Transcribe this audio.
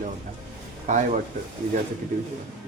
होत्या. काय वाटतं, विजयाचा किती विश्वास?